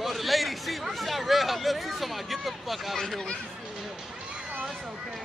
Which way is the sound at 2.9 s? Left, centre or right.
Left.